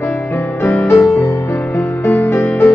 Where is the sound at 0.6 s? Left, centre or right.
Left.